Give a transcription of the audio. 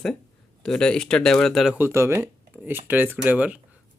তো এটা স্টার ড্রাইভারের দ্বারা খুলতে হবে, স্টার স্ক্রুড্রাইভার।